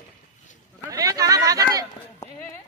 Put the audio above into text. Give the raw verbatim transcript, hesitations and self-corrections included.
अरे कहाँ भागत है?